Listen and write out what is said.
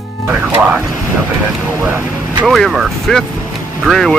10 o'clock, up ahead to the left. Well, we have our fifth gray whale.